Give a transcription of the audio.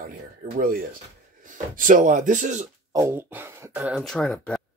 here. It really is. So this is I'm trying to back.